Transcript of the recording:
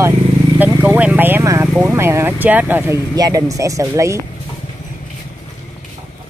Tính cứu em bé mà cứu mà nó chết rồi thì gia đình sẽ xử lý.